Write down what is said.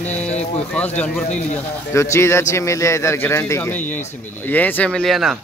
कोई ख़ास जानवर नहीं लिया, जो चीज़ अच्छी मिली है इधर गारंटी की यहीं से मिली, यहीं से मिली है ना।